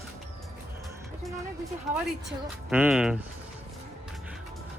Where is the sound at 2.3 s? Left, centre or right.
Centre.